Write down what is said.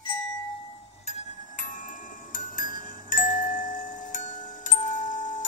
(no speech)